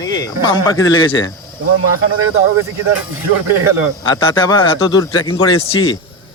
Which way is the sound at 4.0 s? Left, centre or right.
Centre.